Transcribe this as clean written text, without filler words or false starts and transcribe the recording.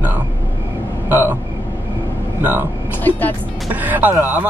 No. Oh. No. Like that's. I don't know.